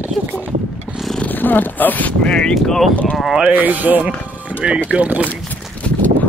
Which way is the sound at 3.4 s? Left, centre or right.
Right.